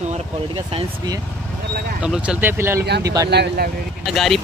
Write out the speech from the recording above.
हमारा political science भी है। तो हम लोग चलते हैं फिलहाल अपने डिपार्टमेंट। गाड़ी।